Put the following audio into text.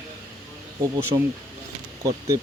উপশম করতে।